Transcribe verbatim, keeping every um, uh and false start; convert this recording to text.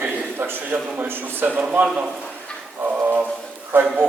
Так що я думаю, що все нормально. А, Хай Бог.